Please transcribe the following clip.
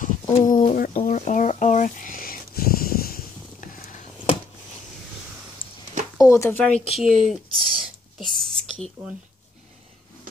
Or the very cute, this cute one.